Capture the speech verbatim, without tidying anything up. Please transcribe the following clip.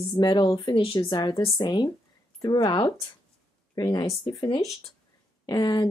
Metal finishes are the same throughout. Very nicely finished. And